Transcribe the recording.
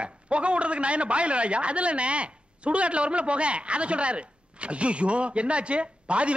புகை விடுறதுக்கு நான் என்ன பாயிலர் ஐயா? அதுல என்ன சுடுகாட்டுல வரும்ல போக, அத சொல்றாரு. ஐயோ, என்னாச்சு? பாதி.